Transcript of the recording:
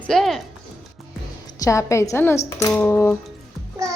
चहा प्यायचा नसतो.